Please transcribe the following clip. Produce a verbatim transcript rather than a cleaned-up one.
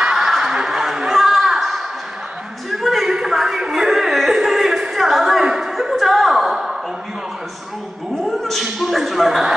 제발. 와, 질문이 이렇게 많이 왜? 쉽지 않은데. 나도 해보자. 언니가 갈수록 너무 징그러워져요.